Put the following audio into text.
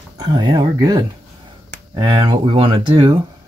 Oh yeah, we're good. And what we want to do